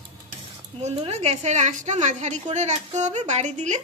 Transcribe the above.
বন্ধুরা, গ্যাসের আঁচটা মাঝারি করে রাখতে হবে, বাড়ি দিলে।